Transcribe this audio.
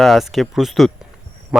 আজকে প্রস্তুত।